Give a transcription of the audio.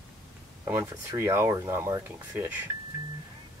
I went for 3 hours not marking fish.